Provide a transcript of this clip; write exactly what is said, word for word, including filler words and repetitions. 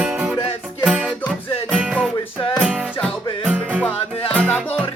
Tureckie dobrze nie kołysze. Chciałbym być ładny, a na mordzie.